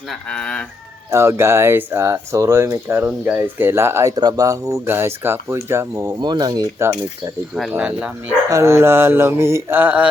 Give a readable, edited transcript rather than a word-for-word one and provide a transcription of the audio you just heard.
Na ah. Oh guys, soroy mi karon guys kay laay trabaho guys, kapoy jamo mo nangita mi kaliguan. Halalami. Hala lami.